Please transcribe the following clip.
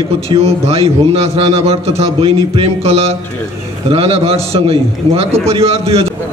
थियो। भाइ होमनाथ राणाभाट तथा बहिनी प्रेमकला राणाभाटसँगै उहाँको परिवार 2000।